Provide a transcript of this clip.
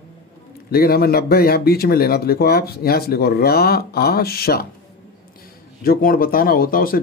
लेकिन हमें 90 यहाँ बीच में लेना, तो लिखो आप यहाँ से लिखो रा आ शा, जो कोण बताना होता है उसे।